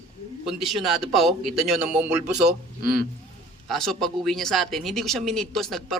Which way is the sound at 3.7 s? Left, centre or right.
Centre.